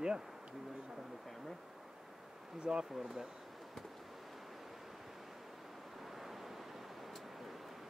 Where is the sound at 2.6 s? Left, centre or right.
Centre.